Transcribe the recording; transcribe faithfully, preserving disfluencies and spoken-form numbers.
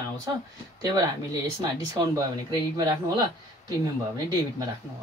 आउँछ। त्यही भएर हामीले यसमा डिस्काउन्ट भयो भने क्रेडिटमा राख्नु होला, प्रिमियम भयो भने डेबिटमा राख्नु होला।